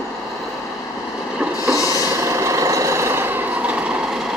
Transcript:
(no speech)